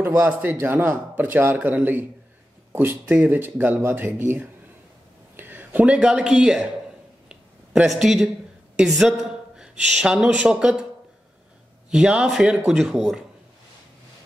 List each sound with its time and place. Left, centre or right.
0.0 s speech: right
5.3 s a sound: right
5.9 s speech: centre
7.2 s a sound: centre
8.7 s speech: centre
11.9 s speech: centre